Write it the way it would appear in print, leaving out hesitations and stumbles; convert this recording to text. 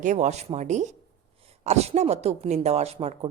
Wash ಮಾಡಿ, ಅರಿಶಿನ ಮತ್ತು ಉಪ್ಪಿನಿಂದ ವಾಶ್ ಮಾಡಿಕೊಂಡು.